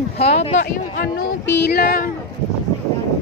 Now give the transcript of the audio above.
Haba yung ano, pila.